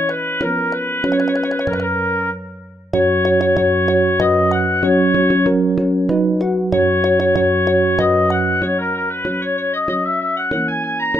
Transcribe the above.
(no speech)